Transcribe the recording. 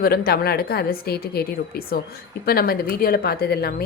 வரும் தமிழ்நாடுக்கு, அதர் ஸ்டேட்டுக்கு 80 rupees. So இப்போ நம்ம இந்த வீடியோவில் பார்த்தது எல்லாமே.